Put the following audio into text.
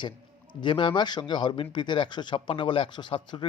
জেমাইমার সঙ্গে হরমনপ্রীতের 156 বলে 167।